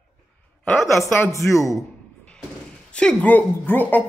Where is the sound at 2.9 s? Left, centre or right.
Centre.